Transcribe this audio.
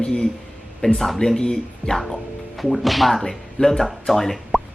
ที่เป็น 3 เรื่องที่อยากพูดมากๆเลย เริ่มจากจอยเลย